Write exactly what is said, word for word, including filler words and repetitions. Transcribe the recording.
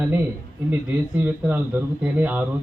కానీ ఇన్ని దేశీ విత్తనాలు దొరికితేనే ఆ రోజు.